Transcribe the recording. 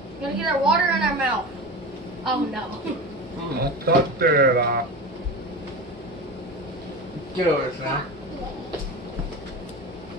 Gonna get our water in our mouth. Oh no. Get over here, Sam.